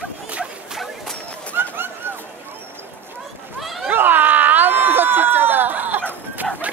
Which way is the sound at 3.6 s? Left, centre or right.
Centre.